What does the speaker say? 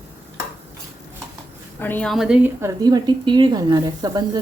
आणि यामध्ये अर्धी वाटी तीळ घालणार आहे, सबंध.